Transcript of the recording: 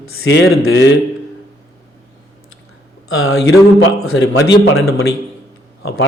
சேர்ந்து இரவு மதியம் 12 மணி.